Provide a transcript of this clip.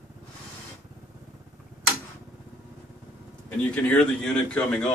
And you can hear the unit coming on.